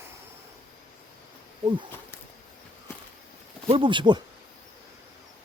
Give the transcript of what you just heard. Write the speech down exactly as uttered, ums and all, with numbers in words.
어휴. 벌 봅시다, 벌.